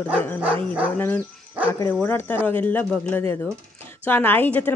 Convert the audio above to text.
ಆ ನಾಯಿದು. ನಾನು ಆ ಕಡೆ ಓಡಾಡ್ತಾ ಇರುವಾಗೆಲ್ಲ ಬಗ್ಲದೆ ಅದು. ಸೊ ಆ ನಾಯಿ ಜೊತೆ.